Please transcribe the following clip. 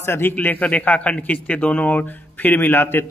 से अधिक लेकर रेखाखंड खींचते दोनों और फिर मिलाते।